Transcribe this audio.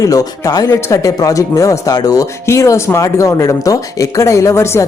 లో టాయిలెట్స్ కట్టే ప్రాజెక్ట్ మీద వస్తాడు. హీరో స్మార్ట్ గా ఉండడంతో ఎక్కడ ఇలవరసి.